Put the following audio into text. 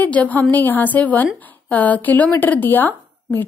जब हमने यहाँ से 1 किलोमीटर दिया।